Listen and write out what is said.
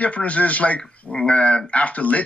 Difference is like after.